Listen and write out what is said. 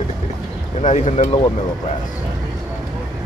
They're not even the lower middle class.